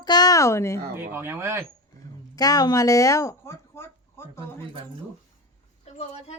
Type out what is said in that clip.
9นี่ เลขออกยังเว้ย 9มาแล้ว คดคดคดโตให้เบิ่งดู จะบอกว่าถ้า